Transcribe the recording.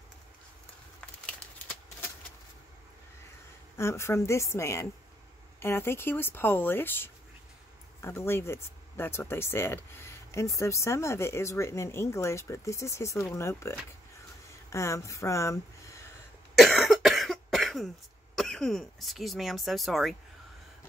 From this man. And I think he was Polish. I believe that's what they said. And so some of it is written in English, but this is his little notebook from, excuse me, I'm so sorry.